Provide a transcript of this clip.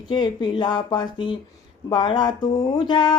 पिलापासी. बाळा तुझ्या.